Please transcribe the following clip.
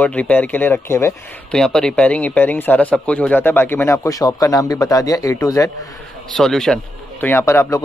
Repair के लिए रखे हुए। तो यहाँ पर रिपेयरिंग सारा सब कुछ हो जाता है। बाकी मैंने आपको शॉप का नाम भी बता दिया, A to Z solution. तो यहाँ पर आप लोग।